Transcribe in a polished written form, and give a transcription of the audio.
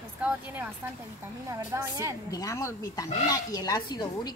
Pescado tiene bastante vitamina, ¿verdad, doña Sí, digamos vitamina y el ácido úrico.